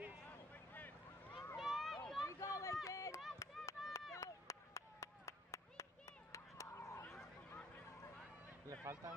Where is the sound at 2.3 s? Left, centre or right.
Left.